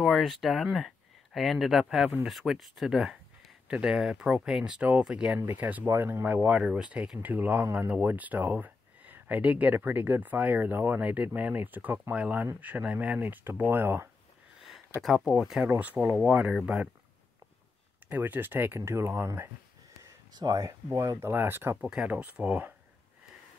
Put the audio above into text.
Chores done. I ended up having to switch to the propane stove again because boiling my water was taking too long on the wood stove. I did get a pretty good fire though, and I did manage to cook my lunch, and I managed to boil a couple of kettles full of water, but it was just taking too long. So I boiled the last couple kettles full.